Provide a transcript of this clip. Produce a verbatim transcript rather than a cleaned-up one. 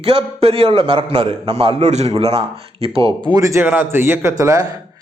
மிகப்பெரிய அளவில் மிரட்டினார் நம்ம அல்லு அர்ஜுனுக்கு வில்லனா. இப்போது பூரி ஜெகநாத் இயக்கத்தில்.